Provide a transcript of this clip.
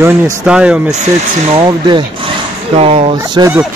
On je stajao mesecima ovde kao svedok.